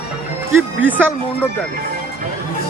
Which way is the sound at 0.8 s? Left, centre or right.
Centre.